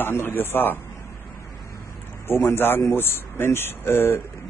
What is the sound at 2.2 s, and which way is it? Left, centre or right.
Speech, left.